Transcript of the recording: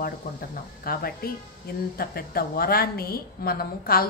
వాడుకుంటున్నాం. కాబట్టి ఇంత పెద్ద వరాన్ని మనము కాలు.